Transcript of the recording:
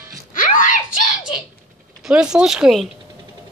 I don't want to change it. Put it full screen.